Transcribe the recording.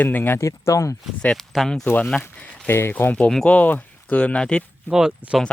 1 อาทิตย์ต้องเสร็จทั้งสวนนะ แต่ของผมก็เกินอาทิตย์ก็2